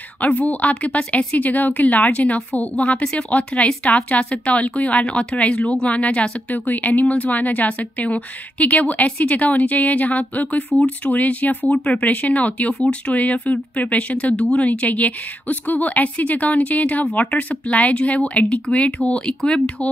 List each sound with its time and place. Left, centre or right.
0.2 s a woman's voice: left